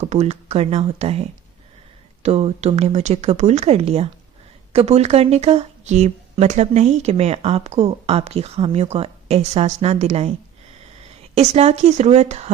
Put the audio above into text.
कबूल करना होता है। तो तुमने मुझे कबूल कर लिया। कबूल करने का ये मतलब नहीं कि मैं आपको आपकी खामियों का एहसास ना दिलाएं। इस्लाह की ज़रूरत।